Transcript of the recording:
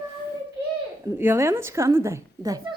Ялиночка, а ну дай, дай.